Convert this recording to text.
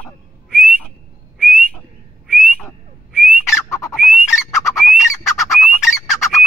(no speech)